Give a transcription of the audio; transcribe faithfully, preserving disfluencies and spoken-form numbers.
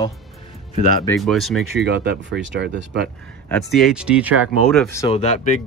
For that big boy, so make sure you got that before you start this. But that's the H D Track Motive. So that big